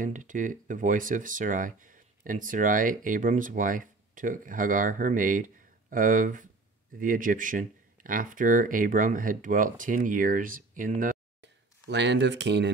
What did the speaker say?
To the voice of Sarai. And Sarai, Abram's wife, took Hagar her maid of the Egyptian, after Abram had dwelt 10 years in the land of Canaan.